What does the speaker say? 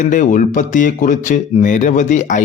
ഉൽപ്പത്തിയെക്കുറിച്ച് നിരവധി.